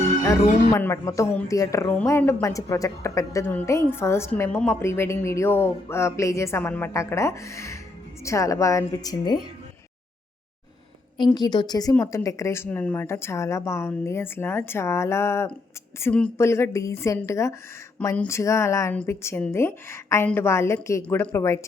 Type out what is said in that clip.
Room అనమాట. మొత్తం home theatre room and మంచి ప్రొజెక్టర్ పెద్దది ఉంటే ఫస్ట్ మేము మా pre wedding video play చేసామన్నమాట అక్కడ. చాలా బాగా అనిపించింది. ఇంక ఇది వచ్చేసి మొత్తం డెకరేషన్ అనమాట. చాలా బాగుంది అసలు, చాలా సింపుల్గా డీసెంట్గా మంచిగా అలా అనిపించింది. అండ్ వాళ్ళే కేక్ కూడా ప్రొవైడ్.